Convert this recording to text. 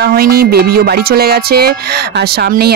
হয়নি, বেবিও বাড়ি চলে গেছে। আর সামনেই।